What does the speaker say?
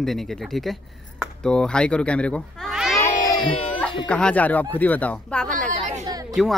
देने के लिए, ठीक है। तो हाई करो कैमरे को। तो कहाँ जा रहे हो आप खुद ही बताओ। बाबा नगर। क्यों?